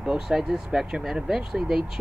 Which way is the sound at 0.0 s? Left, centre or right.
Centre.